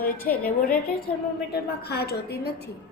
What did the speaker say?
હોય છે. લેબોરેટરી થર્મોમીટરમાં ખાંચ હોતી નથી.